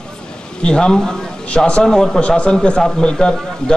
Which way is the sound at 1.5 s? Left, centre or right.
Left.